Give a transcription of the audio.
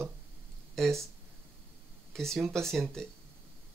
Es que si un paciente.